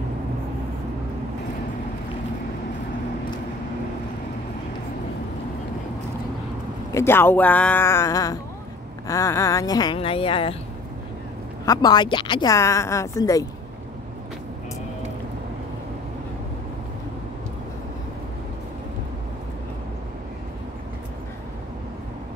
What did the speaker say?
Cái chầu nhà hàng này Hot Boy trả cho Cindy.